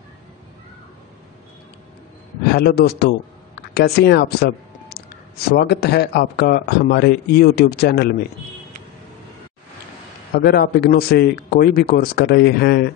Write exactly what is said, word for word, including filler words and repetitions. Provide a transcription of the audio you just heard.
Hello दोस्तों, कैसे हैं आप सब। स्वागत है आपका हमारे यूट्यूब चैनल में। अगर आप इग्नू से कोई भी कोर्स कर रहे हैं।